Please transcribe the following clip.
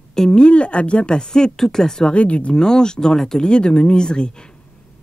Émile a bien passé toute la soirée du dimanche dans l'atelier de menuiserie.